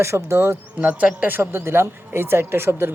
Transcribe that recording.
শব্দ না, চারটা শব্দ দিলাম। এই চারটা শব্দের।